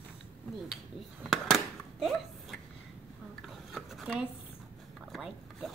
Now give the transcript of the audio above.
Need to use this, this, but like this.